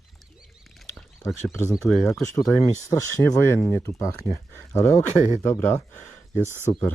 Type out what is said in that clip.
Tak się prezentuje. Jakoś tutaj mi strasznie wojennie tu pachnie. Ale okej, dobra. Jest super.